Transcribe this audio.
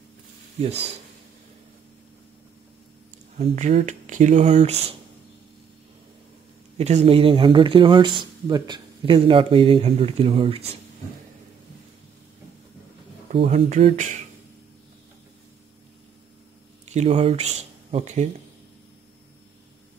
Yes, 100 kilohertz. It is measuring 100 kilohertz, but it is not measuring 100 kilohertz. 200 kilohertz, okay.